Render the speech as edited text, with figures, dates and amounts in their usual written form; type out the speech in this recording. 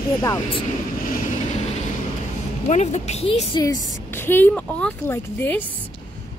About. One of the pieces came off like this.